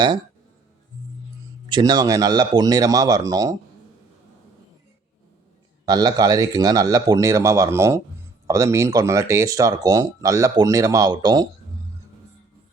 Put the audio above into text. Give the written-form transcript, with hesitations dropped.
சின்ன வெங்காயம் நல்லா பொன்னிறமாக வரணும். நல்லா கலரிக்குங்க. நல்லா பொன்னிறமாக வரணும். அப்போ தான் மீன் குழம்பு நல்லா டேஸ்ட்டாக இருக்கும். நல்லா பொன்னிறமாக ஆகட்டும்.